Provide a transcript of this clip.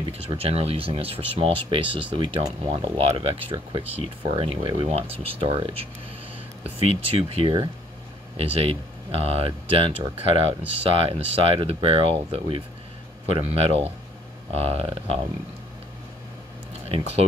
Because we're generally using this for small spaces that we don't want a lot of extra quick heat for anyway. We want some storage. The feed tube here is a dent or cutout in the side of the barrel that we've put a metal enclosure.